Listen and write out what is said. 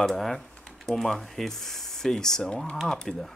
Uma refeição rápida.